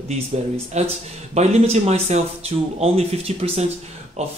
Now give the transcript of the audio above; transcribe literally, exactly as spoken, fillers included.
these batteries. At by limiting myself to only fifty percent of